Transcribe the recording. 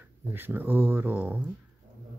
여기서는 어로.